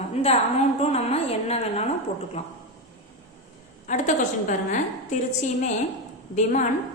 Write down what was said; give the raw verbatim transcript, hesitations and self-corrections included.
இந்த அமௌண்ட்டும் நம்ம என்ன வேணாலும் போட்டுக்கலாம். அடுத்த கொஸ்டின் பாருங்க. திருச்சி மே விமான்.